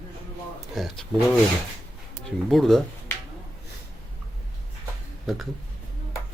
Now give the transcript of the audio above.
Evet, bu da böyle. Şimdi burada bakın.